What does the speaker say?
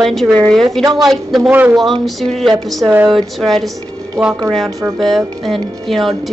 In Terraria. If you don't like the more long-suited episodes where I just walk around for a bit and, you know, do